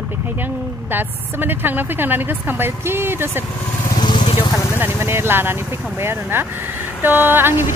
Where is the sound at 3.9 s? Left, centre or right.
Left.